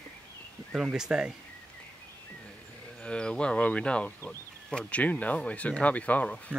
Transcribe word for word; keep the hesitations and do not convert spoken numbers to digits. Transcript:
The longest day? Uh, where are we now? Well, June now, aren't we? So Yeah. it can't be far off. No.